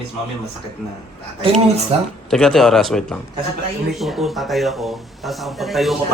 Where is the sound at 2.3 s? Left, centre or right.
Centre.